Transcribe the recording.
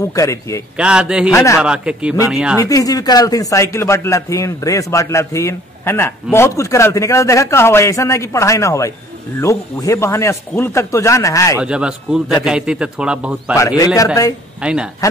उ करे थी। कह दे ही एक बार आके कि बढ़िया। नीतीश जी भी करलथिन, साइकिल बांटलथिन, ड्रेस बांटलथिन, है ना, बहुत कुछ करलथिन। एकरा से देखा का होवा, ऐसा ना कि पढ़ाई ना होवा, लोग उहे बहाने स्कूल तक तो जाना है। और जब स्कूल तक आते तो थोड़ा बहुत पढ़िए लेते, है ना।